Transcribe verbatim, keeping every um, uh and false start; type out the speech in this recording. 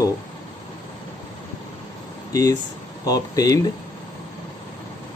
Is obtained.